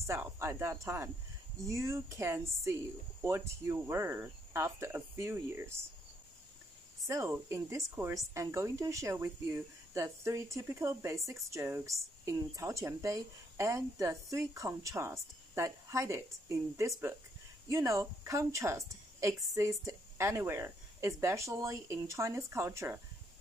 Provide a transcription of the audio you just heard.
Self at that time, you can see what you were after a few years. So, in this course, I'm going to share with you the three typical basic strokes in Caoquan Bei and the three contrasts that hide it in this book. You know, contrast exists anywhere, especially in Chinese culture.